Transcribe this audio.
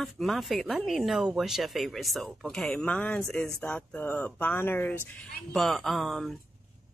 My favorite, let me know what's your favorite soap, okay? Mine's is Dr. Bronner's, but